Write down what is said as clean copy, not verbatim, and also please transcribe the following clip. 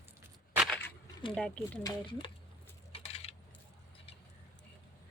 ഉണ്ടാക്കിയിട്ടുണ്ടായിരുന്നു.